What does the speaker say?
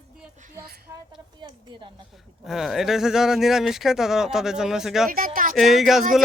পেঁয়াজ খায় তারা পেঁয়াজ দিয়ে রান্না করবে। হ্যাঁ, এটা হচ্ছে যারা নিরামিষ খায় তাদের জন্য হচ্ছে এই গাছগুলো।